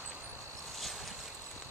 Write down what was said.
(no speech)